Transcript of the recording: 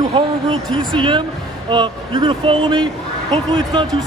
Horror World TCM. You're gonna follow me. Hopefully it's not too